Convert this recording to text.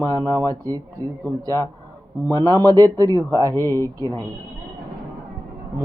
नावाची चीज तुमच्या मनामध्ये तरी आहे की नाही?